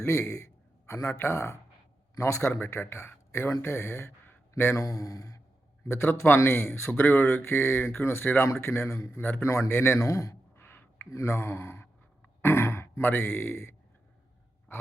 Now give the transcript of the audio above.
వెళ్ళి అన్నట్ట నమస్కారం పెట్టాట. ఏమంటే, నేను మిత్రత్వాన్ని సుగ్రీవుడికి శ్రీరాముడికి నేను నడిపిన వాడిని నేనేను, మరి.